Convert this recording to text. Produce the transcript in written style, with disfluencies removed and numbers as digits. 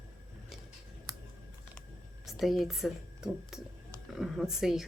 Здається, тут оце їх.